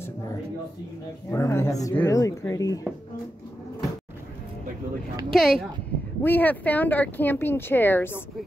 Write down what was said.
Sitting there. Whatever they had to do. Really pretty. Okay, we have found our camping chairs.